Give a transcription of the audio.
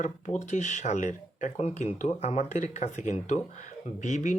25 সালের এখন কিন্তু আমাদের কাছে কিন্তু বিভিন্ন।